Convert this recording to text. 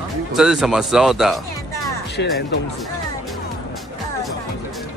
这是什么时候的？去年冬至。